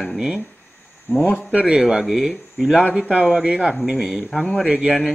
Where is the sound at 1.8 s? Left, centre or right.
Centre.